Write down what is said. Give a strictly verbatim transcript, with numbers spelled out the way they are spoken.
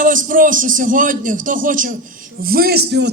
Вас прошу сьогодні, хто хоче виспівати.